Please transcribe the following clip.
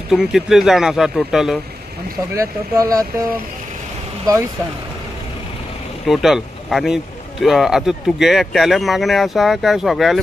तुमी कितले जाण आसा टोटल? आमी सगळे टोटल आतां 22 जाण टोटल. आनी आतां तुगे एकट्याले मागणें आसा काय सगळ्याले?